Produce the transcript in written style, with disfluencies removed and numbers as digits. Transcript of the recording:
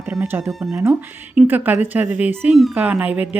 మాత్రమే చదువుకున్నాను. ఇంకా కథ చదివేసి ఇంకా నైవేద్యం.